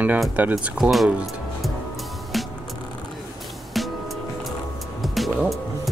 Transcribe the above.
Find out that it's closed. Well,